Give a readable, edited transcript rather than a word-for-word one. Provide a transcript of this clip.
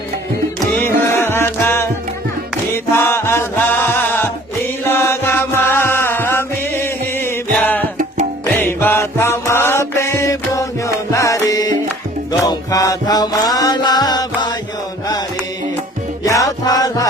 Dongkha thaoma la ba yo nari, ya tha la.